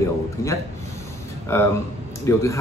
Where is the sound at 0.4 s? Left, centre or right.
Centre.